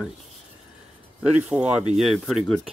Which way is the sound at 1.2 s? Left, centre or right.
Centre.